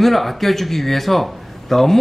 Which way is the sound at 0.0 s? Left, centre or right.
Centre.